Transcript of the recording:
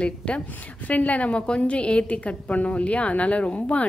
Slit ஃப்ரண்டில் நம்ம கொஞ்சம் ஏற்றி கட் பண்ணோம் இல்லையா, அதனால் ரொம்ப.